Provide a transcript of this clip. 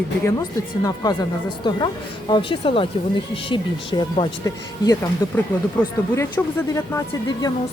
90, ціна вказана за 100 грам, а взагалі салатів у них іще більше, як бачите. Є там, до прикладу, просто бурячок за 19,90.